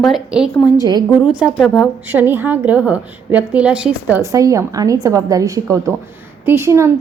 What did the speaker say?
Number 1 म्हणजे गुरुचा प्रभाव. शनी हा ग्रह व्यक्तीला शिस्त, संयम आणि जबाबदारी शिकवतो. तिशीनंतर.